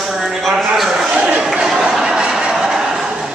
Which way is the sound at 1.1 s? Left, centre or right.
Right.